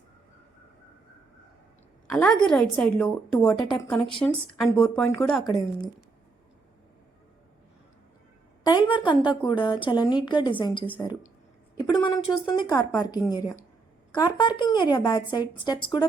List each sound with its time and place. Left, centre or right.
2.0 s a woman's voice: centre
8.6 s a woman's voice: centre